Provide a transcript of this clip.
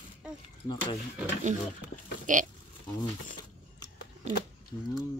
Nó cái. Ok. Ừ. Ừ.